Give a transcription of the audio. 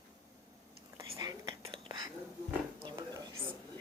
Arkadaşlar, katıldan yapabiliriz.